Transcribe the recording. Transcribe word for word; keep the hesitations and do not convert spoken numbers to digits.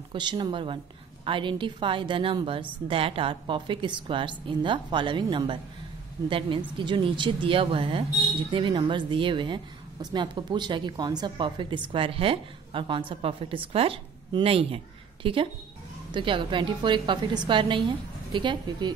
Question number one, identify the numbers that are perfect squares in the following number. That means कि जो नीचे दिया हुआ है, जितने भी नंबर्स दिए हुए हैं उसमें आपको पूछ रहा है कि कौन सा परफेक्ट स्क्वायर है और कौन सा परफेक्ट स्क्वायर नहीं है। ठीक है, तो क्या होगा, ट्वेंटी फोर एक परफेक्ट स्क्वायर नहीं है, ठीक है, क्योंकि।